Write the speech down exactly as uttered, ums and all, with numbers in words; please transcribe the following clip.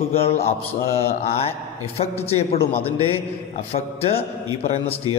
Effect ചെയ്യപ്പെടും. അതിന്റെ effect ഈ പറയുന്ന സ്റ്റിയർ.